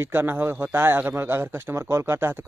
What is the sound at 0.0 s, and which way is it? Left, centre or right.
Speech, right.